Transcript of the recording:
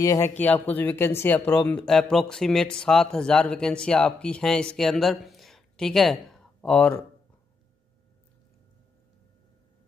ये है कि आपको जो vacancy approximate 7000 vacancy आपकी हैं इसके अंदर, ठीक है। और।